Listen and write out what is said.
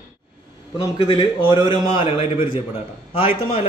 അപ്പോൾ നമുക്കിതിൽ ഓരോരോ മാലകളായിട്ട് പരിചയപ്പെടാം. ആദ്യത്തെ മാല.